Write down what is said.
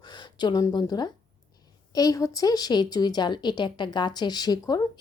চলুন বন্ধুরা, এই হচ্ছে সেই চুইঝাল। এটা একটা গাছের শিকড়।